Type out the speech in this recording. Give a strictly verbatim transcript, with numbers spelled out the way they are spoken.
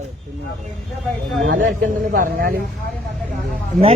നാല് വരക്കുണ്ടെന്ന് പറഞ്ഞാല്. എന്നാ.